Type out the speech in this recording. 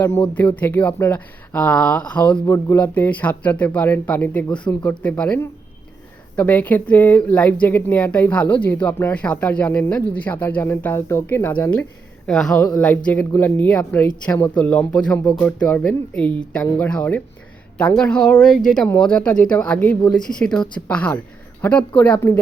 মধ্যেও থেকেও আপনারা হাউস বোটগুলোতে সাঁতরাতে পারেন, পানিতে গোসল করতে পারেন। তবে এক্ষেত্রে লাইফ জ্যাকেট নেওয়াটাই ভালো, যেহেতু আপনারা সাঁতার জানেন না। যদি সাঁতার জানেন তাহলে তো ওকে, না জানলে লাইফ জ্যাকেটগুলো নিয়ে আপনার ইচ্ছা মতো লম্পঝম্প করতে পারবেন এই টাঙ্গুয়ার হাওরে। টাঙ্গুয়ার হাওরের যেটা মজাটা, যেটা আগেই বলেছি, সেটা হচ্ছে পাহাড়। হঠাৎ করে আপনি